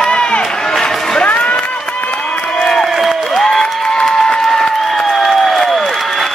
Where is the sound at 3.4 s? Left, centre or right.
Centre.